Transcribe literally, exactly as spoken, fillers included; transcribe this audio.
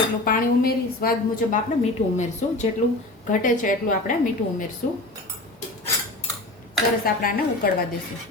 એટલું પાણી ઉમેરી સ્વાદ મુજબ આપણે મીઠું ઉમેરશું. જેટલું ઘટે છે એટલું આપણે મીઠું ઉમેરશું. સરસ આપણે આને ઉકળવા દેશું.